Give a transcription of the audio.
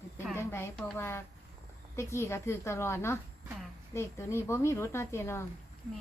เป็นจังไดเพราะว่า ตะกี้ก็ถือตลอดเนาะ จ้ะ เลขตัวนี้บ่มีหลุดเนาะเจ๊น้อง แม